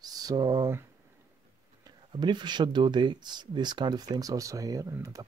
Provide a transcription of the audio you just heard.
So I believe we should do these kind of things also here in the